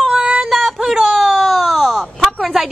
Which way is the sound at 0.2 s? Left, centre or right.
Centre.